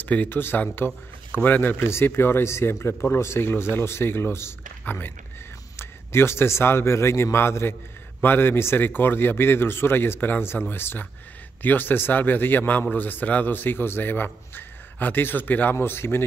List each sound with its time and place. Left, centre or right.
0.0 s a man's voice: left